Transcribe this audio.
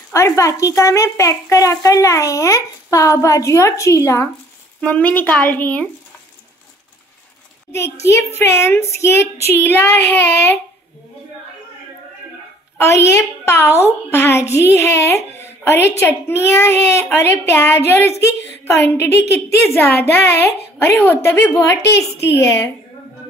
और बाकी का मैं पैक करा कर लाए हैं पाव भाजी और चीला। मम्मी निकाल रही हैं। देखिए फ्रेंड्स, ये चीला है और ये पाव भाजी है और ये चटनियाँ हैं और ये प्याज, और इसकी क्वांटिटी कितनी ज़्यादा है और ये होता भी बहुत टेस्टी है।